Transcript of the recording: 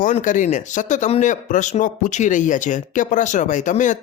phone કરીને સતત અમને પ્રશ્નો પૂછી રહ્યા છે કે પરાશરભાઈ, તમે